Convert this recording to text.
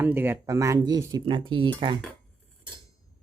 ำเดือดประมาณ 20 นาทีค่ะ